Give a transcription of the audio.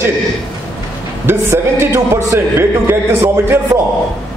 This 72%, where to get this raw material from?